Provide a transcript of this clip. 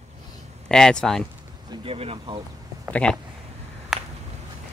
Yeah, it's fine. I'm giving them hope. Okay.